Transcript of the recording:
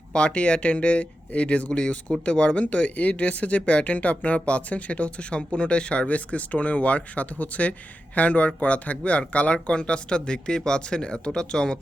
Party অ্যাটেন্ডে এই ড্রেসগুলো use করতে পারবেন। তো এই ড্রেসের যে প্যাটার্নটা আপনারা পাচ্ছেন সেটা হচ্ছে সম্পূর্ণটাই সার্ভেস্কি স্টোনের ওয়ার্ক, সাথে হচ্ছে হ্যান্ড ওয়ার্ক করা থাকবে। আর কালার কন্ট্রাস্টটা দেখতেই পাচ্ছেন এতটা চমৎকার।